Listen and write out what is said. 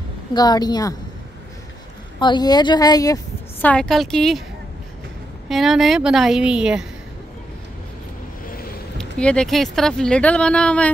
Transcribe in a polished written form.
गाड़ियाँ। और ये जो है ये साइकिल की इन्होंने बनाई हुई है। ये देखें इस तरफ लिडल बना हुआ है।